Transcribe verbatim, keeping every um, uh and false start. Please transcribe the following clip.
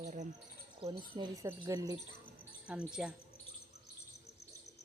वरण कोणीच नाही दिसत गल्लीत आमच्या.